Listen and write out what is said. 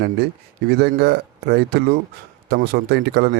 అండి. ఈ విధంగా రైతులు తమ సొంత ఇంటి కలను.